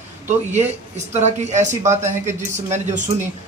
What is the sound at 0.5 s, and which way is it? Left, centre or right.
Speech, right.